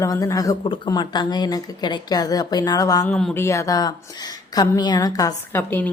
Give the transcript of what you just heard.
வந்து நகை கொடுக்க மாட்டாங்க, எனக்கு கிடைக்காது, அப்போ என்னால் வாங்க முடியாதா கம்மியான காசுக்கு அப்படின்னு.